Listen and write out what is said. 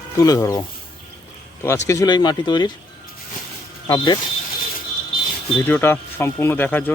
তুলে ধরবো। তো আজকে ছিল এই মাটি তৈরির আপডেট। ভিডিওটা সম্পূর্ণ দেখার জন্য।